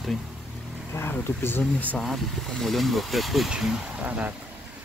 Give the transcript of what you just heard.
Hein? Cara, eu tô pisando nessa água que tá molhando meu pé todinho. Caraca.